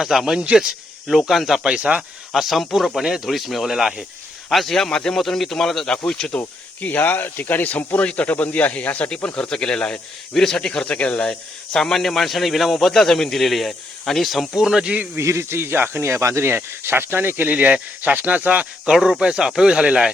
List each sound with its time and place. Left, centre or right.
0.0 s speech: centre
1.6 s speech: centre
2.3 s speech: centre
4.4 s speech: centre
5.1 s speech: centre
6.8 s speech: left
9.0 s speech: left
11.3 s speech: centre
14.5 s speech: centre
15.2 s speech: right
16.5 s speech: right
17.5 s speech: right
18.9 s speech: centre